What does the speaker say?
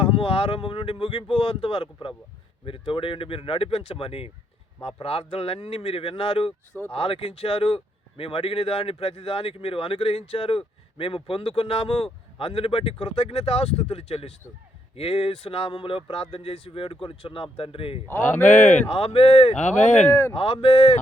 ఆరంభం నుండి ముగింపు అంత వరకు ప్రభు మీరు తోడేయండి, మీరు నడిపించమని మా ప్రార్థనలన్నీ మీరు విన్నారు, ఆలకించారు. మేము అడిగిన దాన్ని ప్రతిదానికి మీరు అనుగ్రహించారు, మేము పొందుకున్నాము. అందుని బట్టి కృతజ్ఞతాస్తుతులు చెల్లిస్తూ యేసు నామములో ప్రార్థన చేసి వేడుకొనుచున్నాం తండ్రి. ఆమేన్. ఆమేన్. ఆమేన్. ఆమేన్.